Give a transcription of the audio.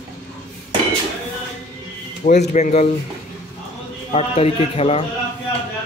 West Bengal 8 তারিখে খেলা।